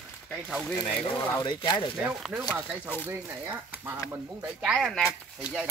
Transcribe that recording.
Cây sầu riêng này bao lâu để trái được? Nếu mà cây sầu riêng này á mà mình muốn để trái anh em thì giai